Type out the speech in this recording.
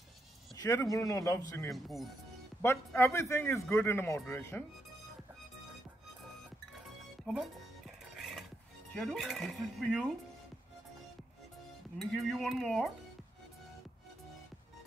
Sheru Bruno loves Indian food, but everything is good in moderation. Come on. Sheru, this is for you. Let me give you one more.